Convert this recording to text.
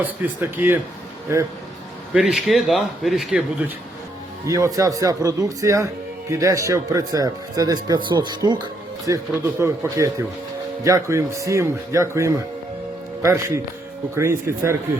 Хоспіс такі пиріжки, да? Пиріжки будуть. І оця вся продукція піде ще в прицеп. Це десь 500 штук цих продуктових пакетів. Дякуємо всім, дякуємо першій українській церкві.